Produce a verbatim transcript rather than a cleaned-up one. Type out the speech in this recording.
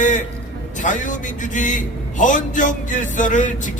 자유민주주의 헌정 질서를 지키.